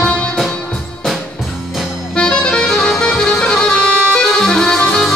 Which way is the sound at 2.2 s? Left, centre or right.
Left.